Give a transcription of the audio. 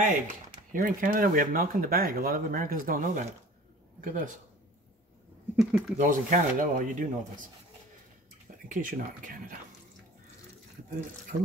Bag. Here in Canada, we have milk in the bag. A lot of Americans don't know that. Look at this. Those in Canada, well, you do know this. But in case you're not in Canada, I put a